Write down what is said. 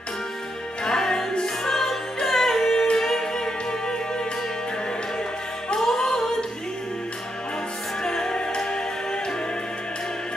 And someday on thee I'll stay.